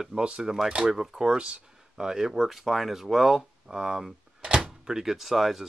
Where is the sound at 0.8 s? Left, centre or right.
Centre.